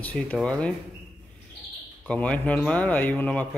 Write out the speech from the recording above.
¿Vale? Como es normal, hay uno más